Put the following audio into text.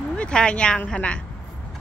ย ท่าย่างหั่นน่ะ